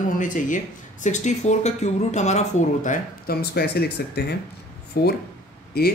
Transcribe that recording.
होने चाहिए। 64 का क्यूब रूट हमारा 4 होता है, तो हम इसको ऐसे लिख सकते हैं 4a।